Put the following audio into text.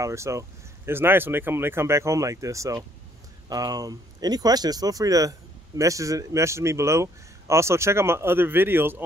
So it's nice when they come back home like this. So any questions, feel free to message me below. Also, check out my other videos.